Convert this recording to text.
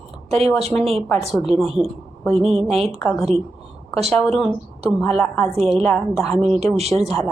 तरी वॉचमनने पाठ सोडली नाही. वहिनी नाहीत का घरी? कशावरून तुम्हाला आज यायला 10 मिनिटे उशीर झाला?